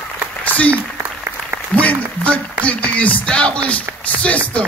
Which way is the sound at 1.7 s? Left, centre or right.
Left.